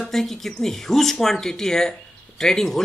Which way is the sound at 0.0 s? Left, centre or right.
Centre.